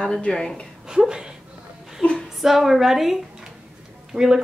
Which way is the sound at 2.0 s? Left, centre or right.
Left.